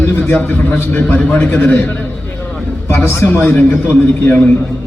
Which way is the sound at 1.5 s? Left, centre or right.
Left.